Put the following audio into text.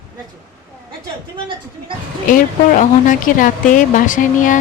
এরপর অহনাকে রাতে বাসায় নিয়ে।